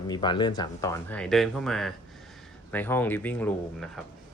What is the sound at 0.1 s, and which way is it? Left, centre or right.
Speech, centre.